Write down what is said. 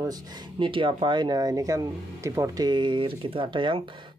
Ini diapain? Nah, ini kan dibordir gitu. Ada yang